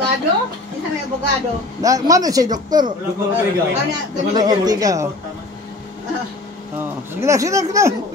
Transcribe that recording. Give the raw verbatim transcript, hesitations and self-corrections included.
Abogado? Isa may abogado. Na, man si doktor. Doktor Ortega. Ano, Doktor Ortega. Oh. Oh, sige na, sige na, sige na.